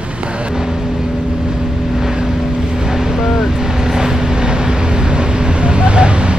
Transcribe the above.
Birds.